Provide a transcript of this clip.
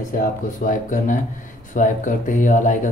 इसे आपको स्वाइप करना है। स्वाइप करते ही ऑल आइकन।